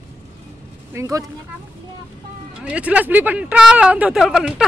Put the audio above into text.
Lingkut. Ya jelas beli pentol, dodol pentol.